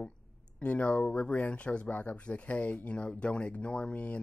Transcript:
You know, Ribrianne shows back up. She's like, hey, you know, don't ignore me. And